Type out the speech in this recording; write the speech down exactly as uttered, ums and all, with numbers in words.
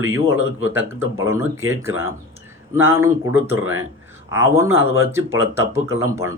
அல்லது தகுந்த பலனோ கேட்குறான். நானும் கொடுத்துட்றேன். அவனும் அதை வச்சு பல தப்புக்கெல்லாம் பண்ணுறான்.